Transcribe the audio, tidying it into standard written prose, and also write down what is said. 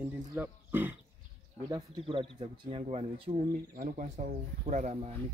Ende ndoda futi kuratidza kuti nyange vanhu vechirume vanokwanisawo kurarama.